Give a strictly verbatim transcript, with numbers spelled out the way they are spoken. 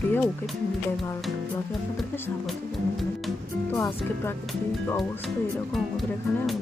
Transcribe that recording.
প্রিয়া ওকে family life আর ব্লগে আপনাদেরকে স্বাগত জানাই। তো আজকে প্রাকৃতিক অবস্থা এরকম আমাদের এখানে।